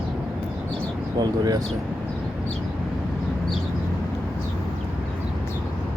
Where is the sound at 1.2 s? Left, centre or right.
Right.